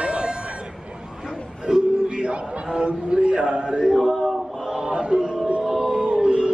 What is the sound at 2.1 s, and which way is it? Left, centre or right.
Music, right.